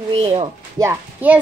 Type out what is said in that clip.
Real. Yeah, he has.